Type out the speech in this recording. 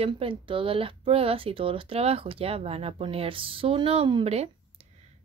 Siempre en todas las pruebas y todos los trabajos ya van a poner su nombre.